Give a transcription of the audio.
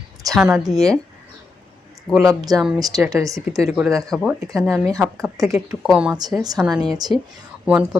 ছানা দিয়ে গোলাপজাম মিষ্টির একটা রেসিপি তৈরি করে দেখাবো। এখানে আমি হাফ কাপ থেকে একটু কম আছে ছানা নিয়েছি। 1/4।